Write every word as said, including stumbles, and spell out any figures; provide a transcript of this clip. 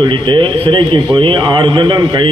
சொல்லிட்டு சிறைக்கு போய் ஆறு வருடம் கழி.